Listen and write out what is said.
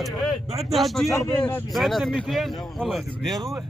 بعتنا هالجيل، بعتنا 200 والله. يروح.